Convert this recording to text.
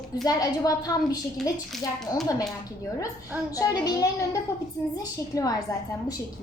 Güzel. Acaba tam bir şekilde çıkacak mı? Onu da merak ediyoruz. Şöyle birilerinin önünde popitimizin şekli var zaten bu şekilde.